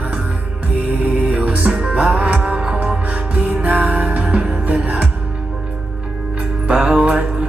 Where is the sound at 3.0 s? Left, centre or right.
Right.